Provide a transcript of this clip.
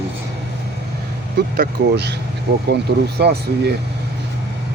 Тут також по контуру всасує.